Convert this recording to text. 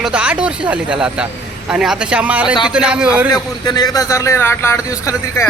तर 8 वर्ष झाली त्याला आता. आणि आता श्यामा आला, तिथून आम्ही त्याने एकदा चारलंय, 8 दिवस खाल्लं तरी काय.